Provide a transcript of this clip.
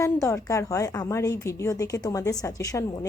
দরকার হয়, আমার এই ভিডিও দেখে তোমাদের সাজেশান মনে।